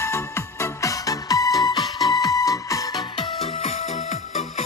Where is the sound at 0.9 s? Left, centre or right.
Left.